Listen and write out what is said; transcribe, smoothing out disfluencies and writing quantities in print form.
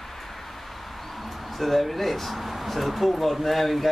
So there it is. So the pull rod now